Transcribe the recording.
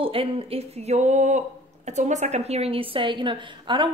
And if you're, it's almost like I'm hearing you say, you know, I don't